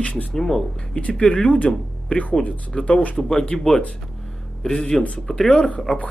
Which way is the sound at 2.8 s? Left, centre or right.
Left.